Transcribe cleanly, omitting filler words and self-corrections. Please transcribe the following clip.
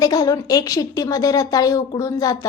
घालून एक शिट्टीमध्ये रताळी उकडून जातात.